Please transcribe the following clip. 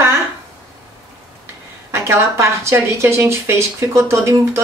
Aquela parte ali que a gente fez que ficou toda